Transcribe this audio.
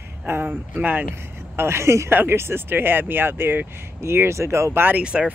My younger sister had me out there years ago body surfing.